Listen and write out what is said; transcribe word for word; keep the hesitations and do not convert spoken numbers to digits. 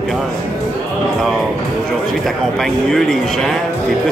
Cœur. Alors, aujourd'hui, tu accompagnes mieux les gens, tu es plus